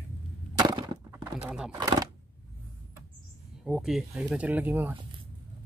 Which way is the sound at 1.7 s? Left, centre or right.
Centre.